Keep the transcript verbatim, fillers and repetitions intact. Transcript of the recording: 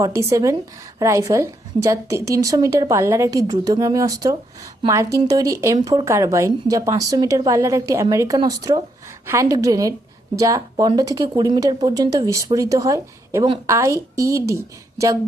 Forty seven rifle, যা তিনশো metre পাল্লার একটি দ্রুতগামী অস্ত্র, মার্কিন তৈরি M four carbine, যা পাঁচশো মিটার পাল্লার একটি আমেরিকান অস্ত্র, হ্যান্ড গ্রেনেড, যা পনেরো থেকে কুড়ি মিটার পর্যন্ত বিস্ফোরিত হয় এবং আইইডি, যা।